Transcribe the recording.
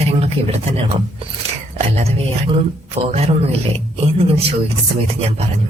കാര്യങ്ങളൊക്കെ ഇവിടെ തന്നെയാണോ, അല്ലാതെ വേറെങ്ങും പോകാറൊന്നുമില്ലേ എന്നിങ്ങനെ ചോദിക്കുന്ന സമയത്ത് ഞാൻ പറഞ്ഞു.